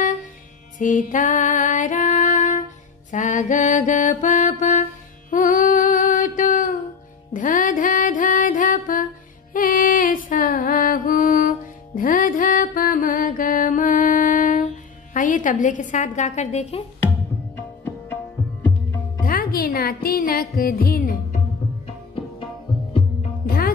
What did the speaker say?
सितारा सा ग ग प प हो तो ध ध ध ध प ऐसा हो ध ध प म ग म। आइए तबले के साथ गाकर देखें। धागे ना तिनक धिन।